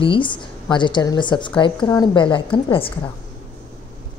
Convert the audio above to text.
Please माझ्या चॅनलला subscribe करा आणि bell icon press करा.